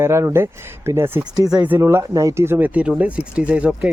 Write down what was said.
വരാനുണ്ട്. പിന്നെ 60 സൈസിലുള്ള നൈറ്റീസും എത്തിയിട്ടുണ്ട്. 60 സൈസൊക്കെ.